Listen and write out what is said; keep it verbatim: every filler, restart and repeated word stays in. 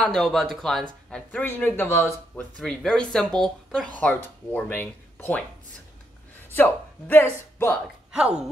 Not know about the Clans, and three unique novellas with three very simple but heartwarming points. So, this book, Hello.